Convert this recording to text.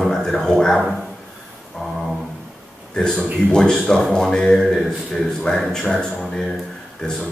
I did a whole album. There's some B-boy stuff on there. There's Latin tracks on there. There's some